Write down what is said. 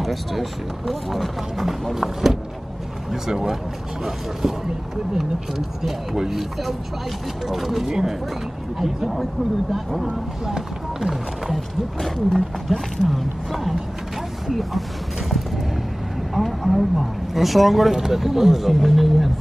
That's that shit. What? You said what? Within the first day. What you? So try ZipRecruiter for free at ZipRecruiter.com/strawberry. That's ZipRecruiter.com/STRRY. What's wrong with it?